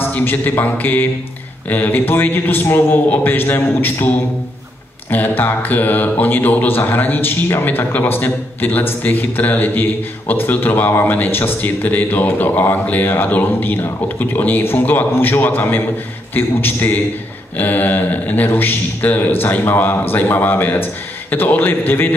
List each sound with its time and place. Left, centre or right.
0.0 s speech: left
5.1 s speech: left